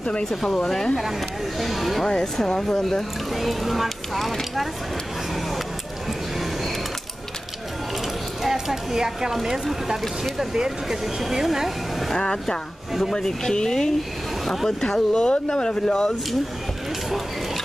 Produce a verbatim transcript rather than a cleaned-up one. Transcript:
Também você falou, né? Tem caramelo, tem verde. Olha essa é lavanda. Tem no marsala, tem várias cores. Essa aqui é aquela mesma que tá vestida, verde, que a gente viu, né? Ah, tá. Do manequim. A pantalona maravilhosa. Isso.